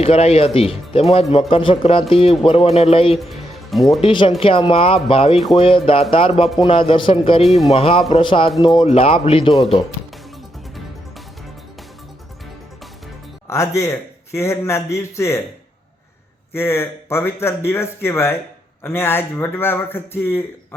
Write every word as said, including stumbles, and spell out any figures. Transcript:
કરાઈ હતી. તેમજ મકર સંક્રાંતિ પર્વને લઈ મોટી સંખ્યામાં ભાવિકોએ દાતાર બાપુના દર્શન કરી મહાપ્રસાદનો લાભ લીધો હતો. આજે શહેરના દિવસે કે પવિત્ર દિવસ કહેવાય અને આજ વડવા વખતથી.